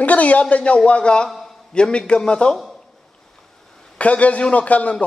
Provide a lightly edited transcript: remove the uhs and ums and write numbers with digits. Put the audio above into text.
እንግዲህ የአንደኛው ዋጋ የሚገመተው ከገዢው ነው ካልን።